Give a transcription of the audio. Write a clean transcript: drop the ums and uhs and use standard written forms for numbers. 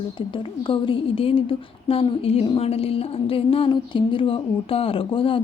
ಗೌರಿ, ಇದೇನಿದು, ನಾನು ಏನು ಮಾಡಲಿಲ್ಲ ಅಂದರೆ ನಾನು ತಿಂದಿರುವ ಊಟ ಅರಗೋದಾದರೂ.